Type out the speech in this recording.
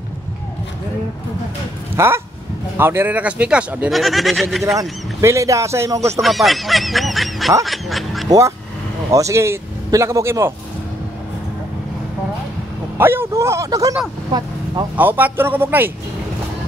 Ha? Aw, dire ra kas pikas. Aw, dire ra gid sa gigirahan. Pili da sa imong gusto nga pan. Ha? Puwa? O sige, pila ka buok imo? Ayaw, duha, daghan na. Pat. Aw, pat kuno ka buok nay.